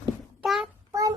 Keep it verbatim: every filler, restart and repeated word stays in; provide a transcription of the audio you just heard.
Tapon.